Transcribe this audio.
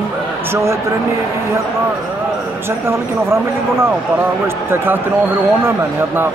Sjóðheitur inn í hérna, seinni hálfleikinn og framlenginguna og bara, þú veist, tek hattinn ofan fyrir honum, en hérna.